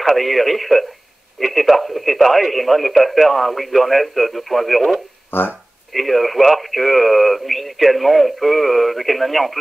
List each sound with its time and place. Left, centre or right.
0.0 s speech: centre
5.3 s speech: left
5.9 s speech: centre